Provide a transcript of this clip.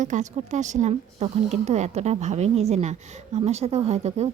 কাজ করতে আসলাম তখন কিন্তু এতটা ভাবিনি যে না আমার সাথেও হয়তো কেউ।